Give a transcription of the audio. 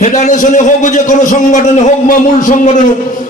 ফেডারেশনে হোক, যে কোনো সংগঠনে হোক বা মূল সংগঠন হোক,